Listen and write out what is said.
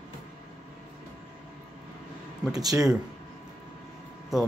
Look at you, little